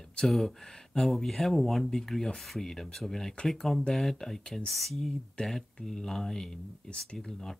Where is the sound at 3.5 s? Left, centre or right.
Centre.